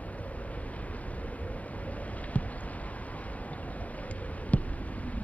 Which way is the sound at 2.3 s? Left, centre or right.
Left.